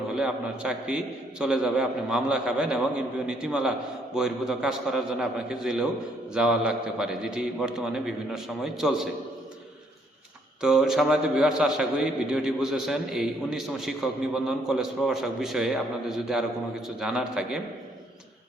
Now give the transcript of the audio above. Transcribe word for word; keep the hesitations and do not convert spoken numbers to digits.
হলে আপনার চাকরি চলে যাবে, আপনি মামলা খাবেন এবং এমপিও নীতিমালা বহির্ভূত কাজ করার জন্য আপনাকে জেলেও যাওয়া লাগতে পারে, যেটি বর্তমানে বিভিন্ন সময় চলছে। তো সম্মানিত ভিউয়ার্স, আশা করি ভিডিওটি বুঝেছেন। এই উনিশতম শিক্ষক নিবন্ধন কলেজ প্রভাষক বিষয়ে আপনাদের যদি আরও কোনো কিছু জানার থাকে।